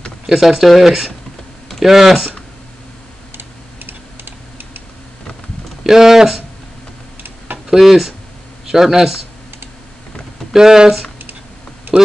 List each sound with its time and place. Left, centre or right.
0.3 s speech: centre
3.3 s typing: right
5.9 s speech: centre
7.7 s speech: centre
10.5 s speech: centre
11.9 s a sound: right